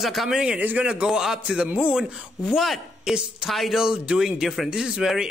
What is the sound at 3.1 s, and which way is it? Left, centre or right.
Speech, centre.